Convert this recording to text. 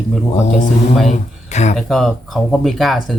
ไม่รู้เขาจะซื้อไหม ครับ แต่ก็เขาก็ไม่กล้าซื้อ